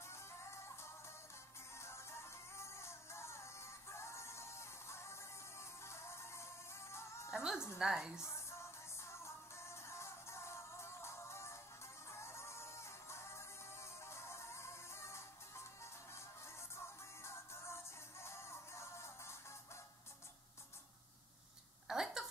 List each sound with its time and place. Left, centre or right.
0.0 s music: left
7.2 s music: centre
7.8 s a woman's voice: centre
8.2 s music: left
21.8 s a sound: centre